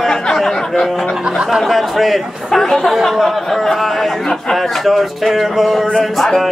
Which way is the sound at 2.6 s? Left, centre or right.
Centre.